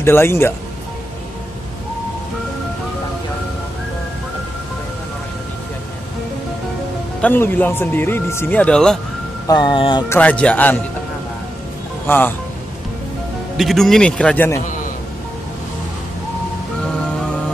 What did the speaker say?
Ada lagi nggak? Kan lu bilang sendiri di sini adalah kerajaan. Di tengah kan. Ah, di gedung ini kerajaannya.